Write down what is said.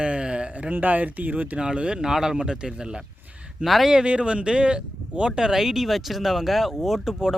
2024 நாடாளுமன்ற தேர்தலில் நிறைய பேர் வந்து ஓட்டர் ஐடி வச்சுருந்தவங்க ஓட்டு போட.